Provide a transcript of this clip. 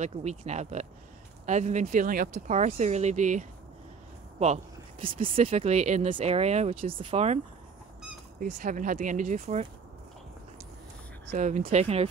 Like a week now, but I haven't been feeling up to par to really be, well, specifically in this area, which is the farm. I just haven't had the energy for it. So I've been taking her.